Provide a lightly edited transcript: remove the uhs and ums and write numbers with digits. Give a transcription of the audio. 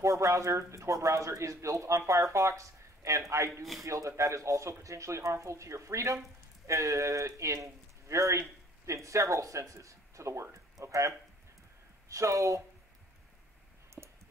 Tor browser. The Tor browser is built on Firefox, and I do feel that that is also potentially harmful to your freedom in several senses to the word, okay? So